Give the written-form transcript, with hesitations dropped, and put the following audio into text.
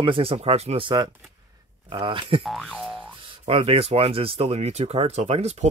Missing some cards from the set. One of the biggest ones is still the Mewtwo card, so if I can just pull